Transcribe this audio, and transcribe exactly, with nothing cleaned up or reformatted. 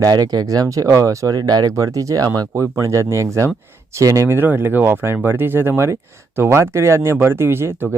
Direct exam છે, sorry, direct ભરતી છે. આમાં કોઈ પણ જાતની એક્ઝામ છે નહીં મિત્રો, એટલે કે ઓફલાઈન ભરતી છે તમારી. તો વાત કરીએ આજની ભરતી વિશે, તો કે.